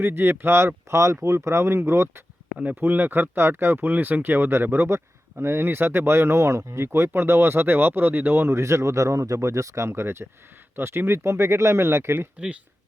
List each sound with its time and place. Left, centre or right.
0.0 s speech: right
0.9 s speech: right
2.6 s speech: right
9.9 s speech: right
12.4 s speech: centre